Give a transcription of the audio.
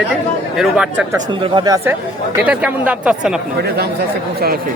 এরও বাচ্চাটা সুন্দরভাবে আছে। এটা কেমন দাম চাচ্ছেন আপনি? ওইটার দাম চাচ্ছে 85।